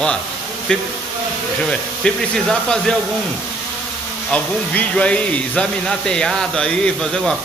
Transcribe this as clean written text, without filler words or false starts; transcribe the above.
Ó, deixa eu ver. Se precisar fazer algum vídeo aí, examinar telhado aí, fazer alguma